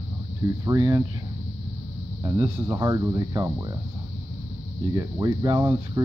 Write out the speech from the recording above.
2 3-inch, and this is the hardware they come with. You get weight balance screws.